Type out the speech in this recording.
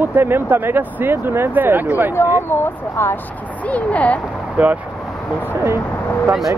Puta, é mesmo, tá mega cedo, né, velho? Será que vai ter? Almoço? Acho que sim, né? Eu acho que... Não sei. Tá mega.